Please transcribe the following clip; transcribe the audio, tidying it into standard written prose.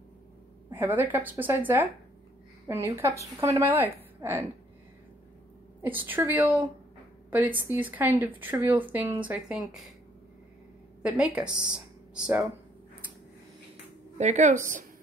I have other cups besides that, and new cups will come into my life. And it's trivial, but it's these kind of trivial things, I think, that make us. So, there it goes.